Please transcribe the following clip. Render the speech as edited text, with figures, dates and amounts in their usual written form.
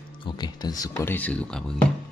Ok, ta có thể sử dụng cảm ứng nhé.